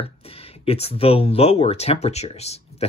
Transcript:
It's the lower temperatures that